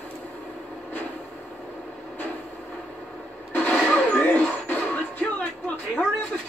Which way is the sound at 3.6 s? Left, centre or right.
Centre.